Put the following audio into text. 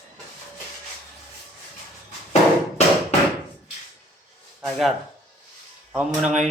Tiger. Ako muna ngayon.